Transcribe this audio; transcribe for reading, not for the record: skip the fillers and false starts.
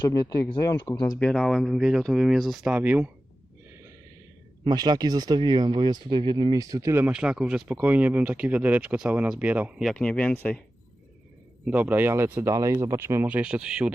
Sobie tych zajączków nazbierałem, bym wiedział, to bym je zostawił. Maślaki zostawiłem, bo jest tutaj w jednym miejscu tyle maślaków, że spokojnie bym takie wiadereczko całe nazbierał, jak nie więcej. Dobra, ja lecę dalej, zobaczymy, może jeszcze coś się uda.